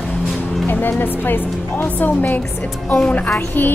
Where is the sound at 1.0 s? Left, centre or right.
Left.